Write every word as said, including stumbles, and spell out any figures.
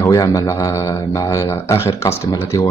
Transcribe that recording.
يعمل مع آخر custom التي هو.